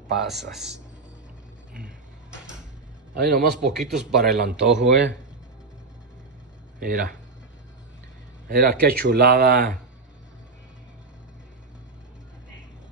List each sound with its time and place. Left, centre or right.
0.3 s a man's voice: centre
3.2 s speech: right
3.7 s a man's voice: centre
4.4 s speech: right
6.8 s speech: right
8.5 s speech: right